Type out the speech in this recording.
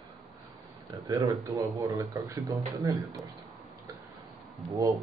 Ja tervetuloa vuodelle 2014.